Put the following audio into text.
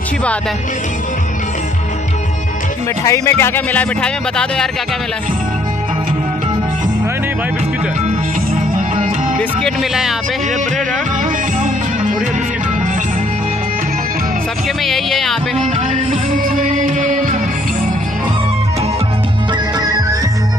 अच्छी बात है। मिठाई में क्या क्या मिला है? मिठाई में बता दो यार क्या क्या मिला है। नहीं भाई, बिस्किट है, बिस्किट मिला है यहाँ पे। ये ब्रेड है और ये बिस्किट, सबके में यही है यहाँ पे।